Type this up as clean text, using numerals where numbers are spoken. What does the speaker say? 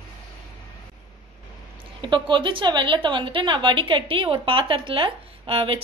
இப்போ கொதிச்ச வெல்லத்தை வந்துட்டு நான் வடிகட்டி ஒரு பாத்திரத்தில்.